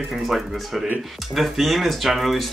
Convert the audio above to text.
Things like this hoodie. The theme is generally